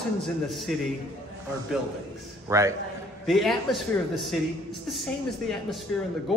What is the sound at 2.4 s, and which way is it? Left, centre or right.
Speech, centre.